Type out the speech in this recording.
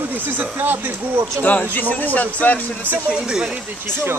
Люди, 75-й год, Да, еще моложе, 81 все молодые. Інваліди чи що?